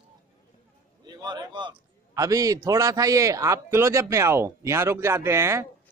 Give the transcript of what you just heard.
अभी थोड़ा सा ये आप क्लोजअप में आओ, यहाँ रुक जाते हैं।